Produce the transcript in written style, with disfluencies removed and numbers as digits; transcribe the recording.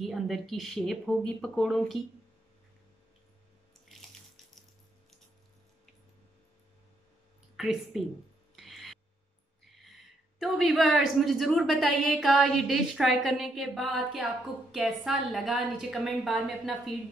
अंदर की शेप होगी पकौड़ों की, क्रिस्पी। तो व्यूअर्स मुझे ज़रूर बताइएगा ये डिश ट्राई करने के बाद कि आपको कैसा लगा। नीचे कमेंट बार में अपना।